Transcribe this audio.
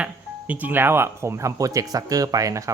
จริงๆแล้วอ่ะผมทำโปรเจกต์ซักเกอร์ไปนะครับ